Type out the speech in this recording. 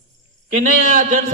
કે નહીં, આ જન.